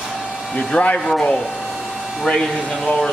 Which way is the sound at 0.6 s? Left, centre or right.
Left.